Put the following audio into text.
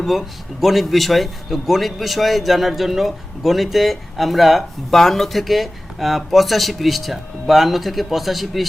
গণিত বিষয়। তো গণিত বিষয়ে জানার জন্য গণিতে আমরা 52 থেকে 85 পৃষ্ঠা, 52 থেকে 85 পৃষ্ঠা।